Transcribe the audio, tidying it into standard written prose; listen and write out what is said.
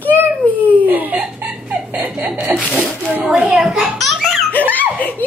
Scared me.